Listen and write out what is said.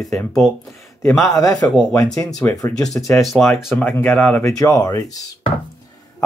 But the amount of effort what went into it for it just to taste like something I can get out of a jar, it's...